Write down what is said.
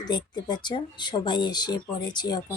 দেখতে পাচ্ছ সবাই এসে পড়েছে এখন।